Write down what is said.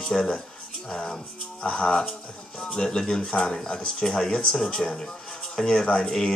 eile a tha le mion-chànain agus dè tha iadsan a' dèanamh. Chan e a-mhàin.